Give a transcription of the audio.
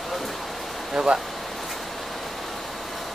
Ya, Pak.